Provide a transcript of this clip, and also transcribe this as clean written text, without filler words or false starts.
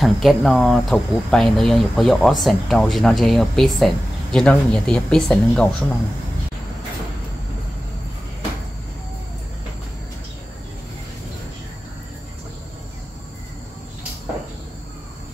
Thằng kết nó thầu cú bay nóอยู่có ở sảnh trâu thì nó chỉ có bê sảnh, thì nó nhà thì bê sảnh nâng gầu số nó.